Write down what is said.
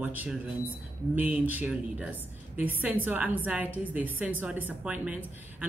Our children's main cheerleaders. They sense our anxieties, they sense our disappointments, and